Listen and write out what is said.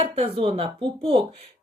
Зона, пупок.